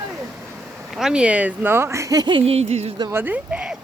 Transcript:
Tam jest, no. Nie idziesz już do wody?